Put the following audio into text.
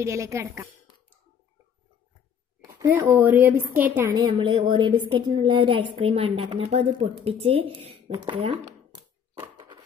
വീഡിയോയിലേക്ക് കിടക്കാം. ഇത് ഓറിയോ ബിസ്ക്കറ്റാണ്. നമ്മൾ ഓറിയോ ബിസ്ക്കറ്റിനുള്ള ഒരു ഐസ്ക്രീമാണ് ഉണ്ടാക്കുന്നത്. അപ്പോൾ അത് പൊട്ടിച്ച് വെക്കുക.